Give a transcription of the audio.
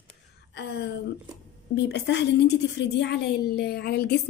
بيبقى سهل ان انت تفرديه على الجسم.